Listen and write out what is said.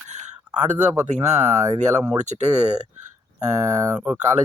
அடுத்ததாக பார்த்திங்கன்னா இது எல்லாம் முடிச்சுட்டு ஒரு காலேஜ்.